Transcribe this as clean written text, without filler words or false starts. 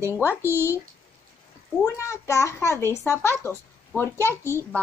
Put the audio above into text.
Tengo aquí una caja de zapatos, porque aquí